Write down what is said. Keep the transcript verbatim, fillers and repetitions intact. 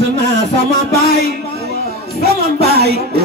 Naa sama baay, sama baay.